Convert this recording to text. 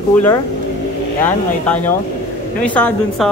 Cooler. Ayan, makita nyo. Yung isa dun sa